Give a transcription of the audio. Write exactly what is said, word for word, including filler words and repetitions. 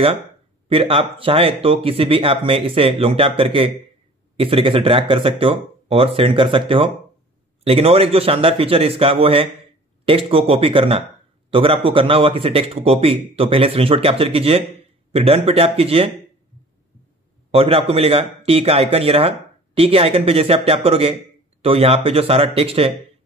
फिर आप चाहे तो किसी भी ऐप में इसे लॉन्ग टैप करके इस तरीके से ड्रैग कर सकते हो और सेंड कर सकते हो। लेकिन और एक जो शानदार फीचर है इसका वो है टेक्स्ट को कॉपी करना। तो अगर आपको करना हुआ किसी टेक्स्ट को कॉपी तो पहले स्क्रीनशॉट कैप्चर कीजिए, फिर डन पे टैप कीजिए और फिर आपको मिलेगा टी का आइकन, ये रहा। टी के आइकन पे जैसे आप टैप करोगे तो यहाँ पे जो सारा टेक्स्ट है।